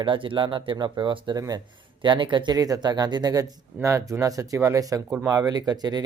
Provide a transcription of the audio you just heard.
ખેડા જિલ્લાના તેમના પ્રવાસ દરમિયાન ત્યાંની કચેરી તથા ગાંધીનગરના જૂના સચિવાલય સંકુલમાં આવેલી કચેરીની.